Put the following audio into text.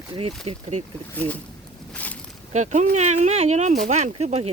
กรีดกรีดกรีดกรีดกรีด ก็เขาย่างมาอยู่เนาะหมู่บ้านคือบ่เห็น